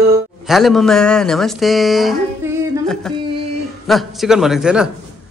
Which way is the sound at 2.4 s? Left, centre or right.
Centre.